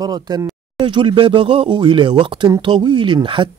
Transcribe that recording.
يحتاج الببغاء إلى وقت طويل حتى.